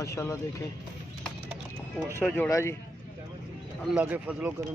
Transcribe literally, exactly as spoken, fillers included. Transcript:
माशाल्लाह देखें, खूबसूरत जोड़ा जी, अल्लाह के फजलो करम।